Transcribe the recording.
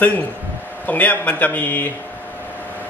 ซึ่งตรงเนี้ยมันจะมี